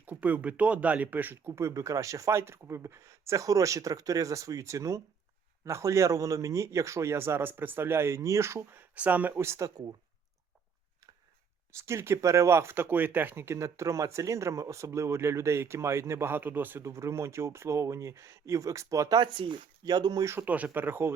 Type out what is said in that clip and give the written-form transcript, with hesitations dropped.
Купив би то, далі пишуть, купив би краще файтер, купив би. Це хороші трактори за свою ціну. На холєру воно мені, якщо я зараз представляю нішу саме ось таку. Скільки переваг в такої техніки над трьома циліндрами, особливо для людей, які мають небагато досвіду в ремонті, обслуговуванні і в експлуатації, я думаю, що теж перераховувати.